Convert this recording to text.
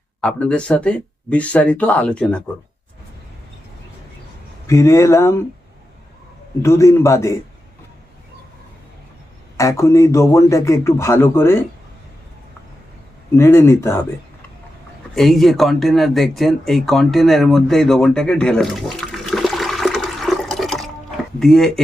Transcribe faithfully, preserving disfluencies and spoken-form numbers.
আপনাদের সাথে বিস্তারিত আলোচনা করব। ফিরে এলাম দুদিন বাদে। এখন এই দ্রবণটাকে একটু ভালো করে নেড়ে নিতে হবে। এই যে কন্টেনার দেখছেন, এই কন্টেনারের মধ্যে এই দ্রবণটাকে ঢেলে দেবো, দিয়ে।